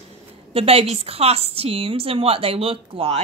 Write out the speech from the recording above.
The baby's costumes and what they look like.